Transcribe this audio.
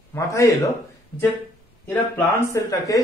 মাথায় এলো যে এরা প্লান্ট সেলটাকে